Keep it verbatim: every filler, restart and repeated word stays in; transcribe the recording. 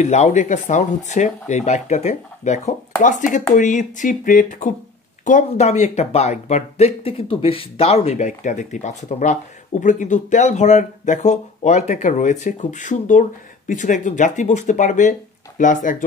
Loud একটা sound হচ্ছে এই বাইকটাতে। দেখো প্লাস্টিকের তৈরি, চিপ রেট, খুব কম দামি একটা বাইক, বাট দেখতে কিন্তু বেশ দারুণ এই বাইকটা। দেখতেই পাচ্ছ তোমরা, উপরে কিন্তু তেল ভরার দেখো অয়েল ট্যাঙ্কার রয়েছে, খুব সুন্দর। পিছনে একজন যাত্রী বসতে পারবে, প্লাস একজন।